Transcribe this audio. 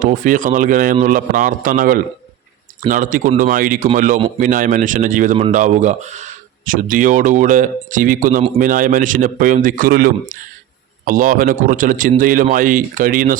തൗഫീഖ് നൽകണേ എന്നുള്ള പ്രാർത്ഥനകൾ നടത്തിക്കൊണ്ടുമായിരിക്കുമല്ലോ മുഅ്മിനായ മനുഷ്യന്റെ ജീവിതമുണ്ടാവുക. ശുദ്ധിയോടുകൂടെ ജീവിക്കുന്ന മുഅ്മിനായ മനുഷ്യൻ എപ്പോഴും ദിക്റിലും അള്ളാഹുവിനെക്കുറിച്ചുള്ള ചിന്തയിലുമായി കഴിയുന്ന.